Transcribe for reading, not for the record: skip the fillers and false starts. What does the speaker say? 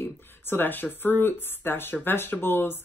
So that's your fruits, that's your vegetables.